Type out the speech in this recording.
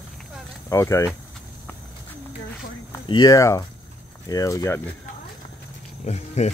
Okay. You're recording too? Yeah. Yeah, we got this.